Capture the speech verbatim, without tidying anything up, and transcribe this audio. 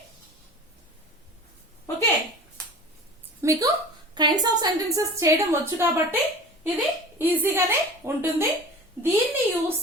Okay, మీకు kinds of sentences చేయడం వచ్చు కాబట్టి ఇది ఈజీగానే ఉంటుంది. దీన్ని యూస్.